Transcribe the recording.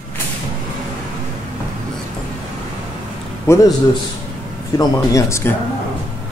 What is this? If you don't mind me asking. I don't know.